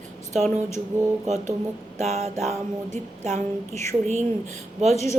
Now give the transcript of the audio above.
স্তনযুগগতমুক্তা দামদীপ্তাং কিশোরীং বজ্র।